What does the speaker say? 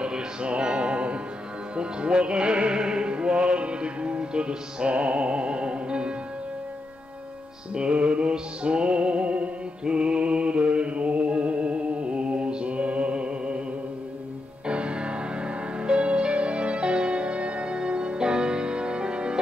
Descend, on croirait voir des gouttes de sang. Ce ne sont que des roses.